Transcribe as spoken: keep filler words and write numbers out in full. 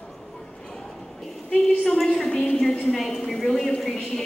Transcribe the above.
Thank you so much for being here tonight. We really appreciate